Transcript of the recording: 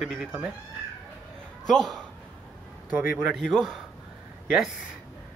Busy था मैं। तो अभी पूरा ठीक हो? यस।